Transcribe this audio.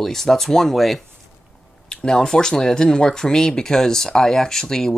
So that's one way. Now, unfortunately, that didn't work for me because I actually